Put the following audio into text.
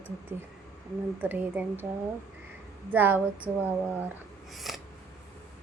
होते. नंतर हे त्यांच्या जावचं वावर.